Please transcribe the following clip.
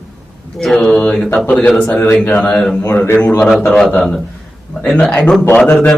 So ఇక తప్పదు కదా సరే, ఇంకా 2-3 వారాల తర్వాత అన్నారు. నేను I don't bother them.